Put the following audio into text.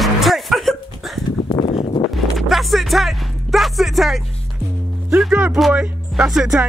Tank. That's it, Tank. That's it, Tank. You go, boy. That's it, Tank.